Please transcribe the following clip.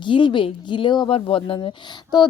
গিলবে, গিলেও আবার বদনা দেবে। তো।